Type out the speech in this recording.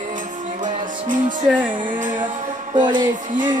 Me, sir, but if you.